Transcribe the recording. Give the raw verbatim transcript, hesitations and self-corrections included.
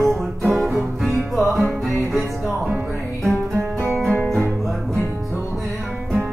Noah told the people that it's gonna rain. But when he told them.